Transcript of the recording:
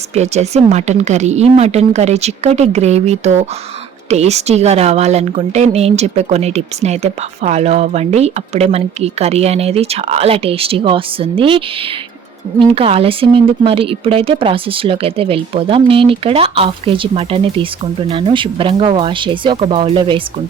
Recipe వచ్చేసి mutton curry. ఈ mutton curry చిక్కటి గ్రేవీతో టేస్టీగా రావాలనుకుంటే నేను చెప్పే కొన్ని టిప్స్ని అయితే ఫాలో అవ్వండి. అప్పుడే మనకి కర్రీ అనేది చాలా టేస్టీగా వస్తుంది. ఇంకా ఆలస్యం ఎందుకు మరి, ఇప్పుడైతే ప్రాసెస్లోకి అయితే వెళ్ళిపోదాం. నేను ఇక్కడ హాఫ్ కేజీ మటన్ని తీసుకుంటున్నాను. శుభ్రంగా వాష్ చేసి ఒక బౌల్లో వేసుకుంటున్నాను.